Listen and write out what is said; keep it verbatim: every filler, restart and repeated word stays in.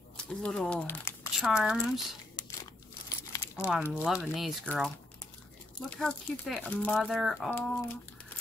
Little charms. Oh, I'm loving these, girl. Look how cute they are. Mother, oh.